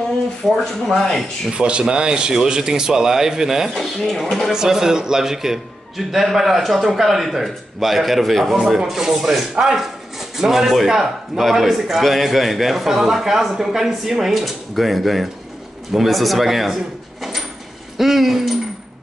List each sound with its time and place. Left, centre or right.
0.6 s speech: centre
1.5 s speech: right
3.7 s speech: centre
4.5 s speech: centre
17.2 s sliding door: centre
17.9 s a sound: centre